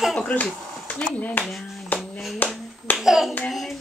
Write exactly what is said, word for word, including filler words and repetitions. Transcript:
Покружись. Ля-ля-ля, ля-ля-ля, ля-ля-ля.